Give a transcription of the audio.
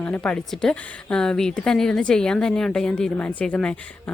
അങ്ങനെ പഠിച്ചിട്ട് വീട്ടിൽ തന്നെ ഇരുന്ന് ചെയ്യാൻ തന്നെയാണ് ഞാൻ തീരുമാനിച്ചേക്കുന്നത്.